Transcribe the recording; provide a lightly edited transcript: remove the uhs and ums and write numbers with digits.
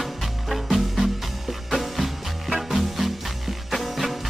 (no speech)